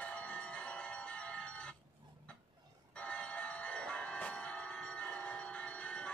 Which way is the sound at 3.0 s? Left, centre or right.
Centre.